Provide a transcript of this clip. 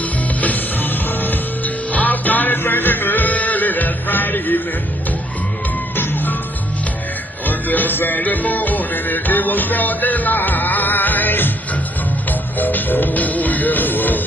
I started drinking early that Friday evening until Saturday morning it was broad daylight. Oh, yeah, it was.